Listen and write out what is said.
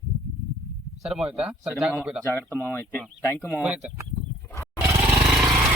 సరే మావ అయితే, సరే జాగ్రత్త పోయిరా. జాగ్రత్త మామ అయితే. Thank you మామ. పోయితే.